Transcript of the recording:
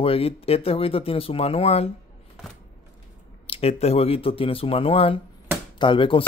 Este jueguito tiene su manual. Este jueguito tiene su manual. Tal vez.